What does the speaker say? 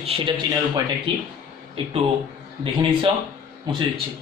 সেটা চেনার উপায়টা কি একটু দেখে নিচ্ছ, মুছে দিচ্ছি।